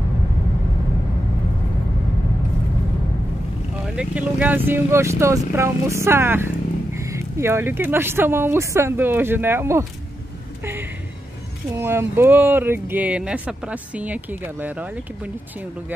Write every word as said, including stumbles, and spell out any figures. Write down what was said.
Olha que lugarzinho gostoso para almoçar. E olha o que nós estamos almoçando hoje, né, amor? Um hambúrguer nessa pracinha aqui, galera. Olha que bonitinho o lugar.